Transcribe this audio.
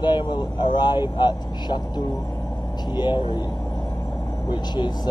Then we'll arrive at Chateau Thierry, which is